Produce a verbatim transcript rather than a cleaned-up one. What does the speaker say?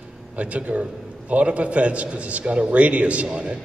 I took a part of a fence because it's got a radius on it.